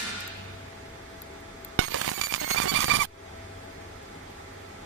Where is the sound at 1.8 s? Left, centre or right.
Right.